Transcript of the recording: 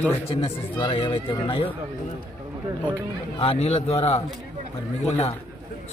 HNSS ద్వారా ఏవైతే ఉన్నాయో ఆ నీళ్ళ ద్వారా మరి మిగిలిన.